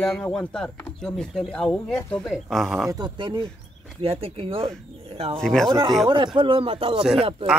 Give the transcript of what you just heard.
Le van a aguantar. Yo mis tenis, aún estos, ve. Ajá. Estos tenis, fíjate que yo Sí, me asusté, ahora después los he matado a pero.